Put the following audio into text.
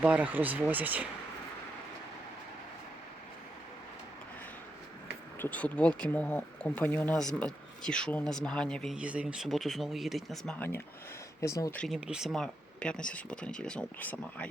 Барах розвозять. Тут футболки мого компаньона, ті, що на змагання він їздить, він в суботу знову їде на змагання. Я знову 3 дні буду сама. П'ятниця, субота, неділя, знову буду сама. Ай.